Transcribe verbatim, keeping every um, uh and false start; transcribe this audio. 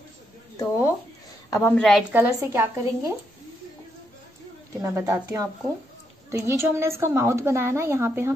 तो अब हम रेड कलर से क्या करेंगे कि मैं बताती हूँ आपको। तो ये जो हमने इसका माउथ बनाया ना, यहाँ पे हम।